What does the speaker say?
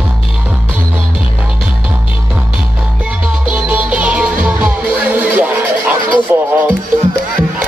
Ya, aku bohong.